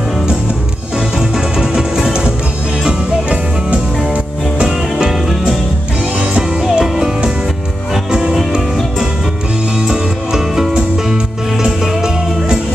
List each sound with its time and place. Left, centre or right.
0.9 s music: centre
4.6 s music: centre
6.7 s music: centre
8.1 s music: centre
9.8 s music: centre